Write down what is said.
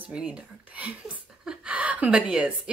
Really dark times. But yes,